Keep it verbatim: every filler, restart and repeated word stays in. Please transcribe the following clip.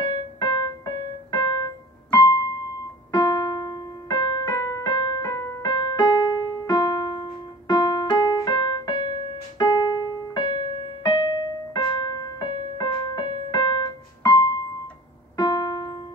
(no speech)